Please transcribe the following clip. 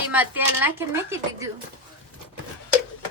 એમાં તેલ નાખીને મેકી દીધું.